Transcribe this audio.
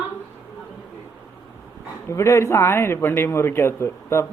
ഇവിടെ ഒരു സാധനം ഇരിപ്പുണ്ട് ഈ മുറിക്കകത്ത്.